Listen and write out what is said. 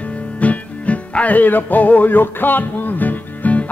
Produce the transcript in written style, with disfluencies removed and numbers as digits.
I ate up all your cotton.